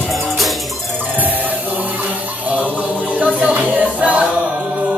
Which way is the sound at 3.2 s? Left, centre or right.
Right.